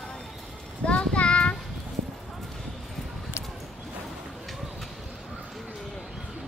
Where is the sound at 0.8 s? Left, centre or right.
Left.